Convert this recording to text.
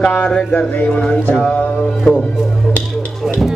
गर्दै हुनुहुन्छ। हो।